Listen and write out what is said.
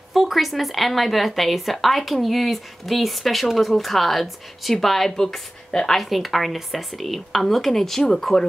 For Christmas and my birthday, so I can use these special little cards to buy books that I think are a necessity. I'm looking at you, A Court of